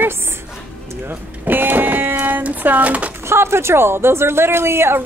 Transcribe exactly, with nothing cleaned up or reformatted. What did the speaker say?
Yeah. And some Paw Patrol. Those are literally a